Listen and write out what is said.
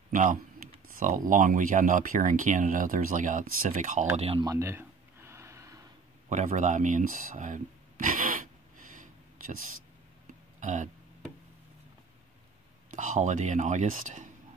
No, it's a long weekend up here in Canada. There's like a civic holiday on Monday. Whatever that means. I just a holiday in August.